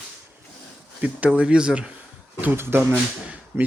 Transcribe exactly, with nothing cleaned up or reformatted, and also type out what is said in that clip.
Під телевізор тут в даному.